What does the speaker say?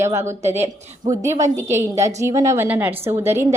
ವಾಗುತ್ತದೆ. ಬುದ್ಧಿವಂತಿಕೆಯಿಂದ ಜೀವನವನ್ನು ನಡೆಸುವುದರಿಂದ.